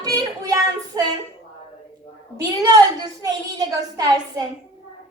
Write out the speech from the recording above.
Bir uyansın. Birini öldürsün, eliyle göstersin.